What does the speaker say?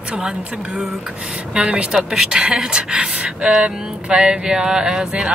Zum Hans im Glück. Wir haben nämlich dort bestellt, weil wir sehen.